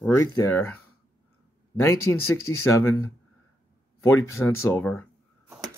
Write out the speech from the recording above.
Right there. 1967, 40% silver.